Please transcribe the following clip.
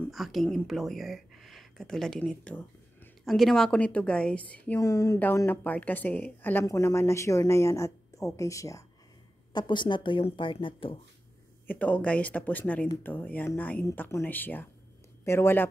Aking employer. Katulad din ito. Ang ginawa ko nito, guys, yung down na part kasi alam ko naman na sure na yan at okay siya. Tapos na to yung part na to. Ito oh guys, tapos na rin to. Yan, na-intact ko na siya. Pero wala.